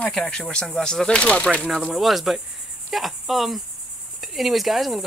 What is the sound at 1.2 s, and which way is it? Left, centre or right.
Speech, left.